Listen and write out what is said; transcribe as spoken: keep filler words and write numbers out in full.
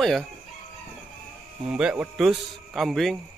Ya. Mbek, wedhus, kambing.